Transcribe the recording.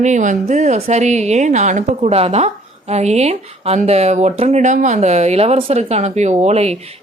வந்து சரி, ஏன் நான் அனுப்பக்கூடாதா? ஏன் அந்த ஒற்றனிடம் அந்த இளவரசருக்கு அனுப்பிய ஓலை